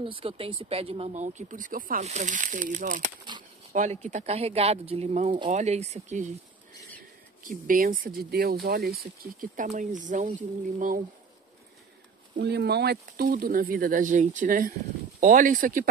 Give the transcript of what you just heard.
Anos que eu tenho esse pé de mamão aqui, por isso que eu falo pra vocês, ó. Olha, aqui tá carregado de limão. Olha isso aqui, gente. Que benção de Deus. Olha isso aqui, que tamanhozão de um limão. Um limão é tudo na vida da gente, né? Olha isso aqui.